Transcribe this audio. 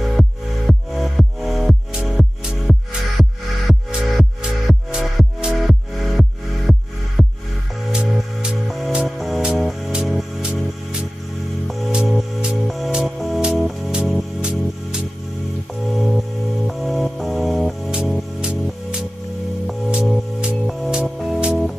(no speech)